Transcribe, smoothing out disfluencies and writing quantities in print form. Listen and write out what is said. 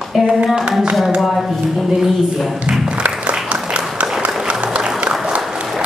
Erna Anjarwati, Indonesia.